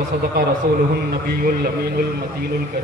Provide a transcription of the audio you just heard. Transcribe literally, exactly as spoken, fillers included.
सदक़ रसूलुहुन नबियुल Aminul मतीनुल।